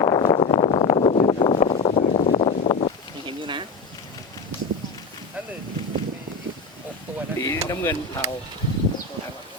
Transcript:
ยังเห็นอยู่นะ สีน้ำเงินเทา